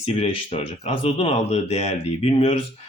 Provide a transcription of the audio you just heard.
-1'e eşit olacak. Azotun aldığı değerliği bilmiyoruz.